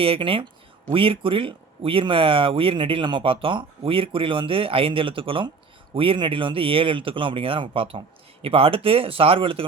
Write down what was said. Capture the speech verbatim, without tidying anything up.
ஏற்கனவே உயிர்க்குறில், உயிர் ம உயிர் நெடில் நம்ம பார்த்தோம். உயிர்க்குறில் வந்து ஐந்து எழுத்துக்களும் உயிர் நெடில் வந்து ஏழு எழுத்துக்களும் அப்படிங்கிறத நம்ம பார்த்தோம். இப்போ அடுத்து சார்பு எழுத்துக்கள்.